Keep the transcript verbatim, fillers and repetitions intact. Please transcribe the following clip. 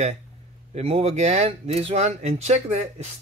Okay, remove again this one and check the